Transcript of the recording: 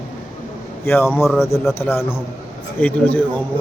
ইয়া ওমর রাদিয়াল্লাহু তাআলা আনহু, এই দুটো যে ওমর।